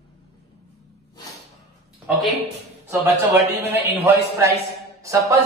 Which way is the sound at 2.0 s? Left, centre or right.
Centre.